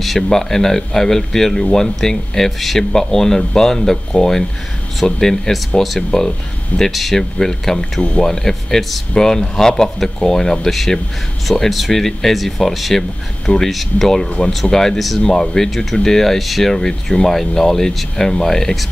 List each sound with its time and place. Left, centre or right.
0.0 s speech: centre
7.2 s speech: centre
8.0 s speech: left
8.3 s speech: centre
11.7 s speech: centre
16.7 s speech: centre